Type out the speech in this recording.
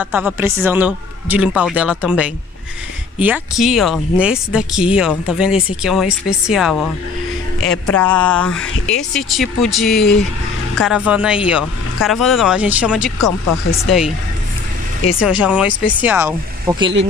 Tava precisando de limpar o dela também. E aqui, ó, nesse daqui, ó, tá vendo? Esse aqui é um especial, ó. É pra esse tipo de caravana aí, ó. Caravana não, a gente chama de camper, esse daí. Esse é já um especial, porque ele